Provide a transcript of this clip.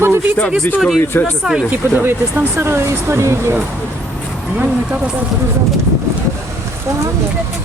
Подивіться в історію на сайті, подивитись, там все історія є.